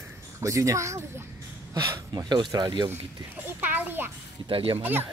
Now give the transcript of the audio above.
Bajunya. Australia. Ah, masa Australia begitu? Italia. Italia mana?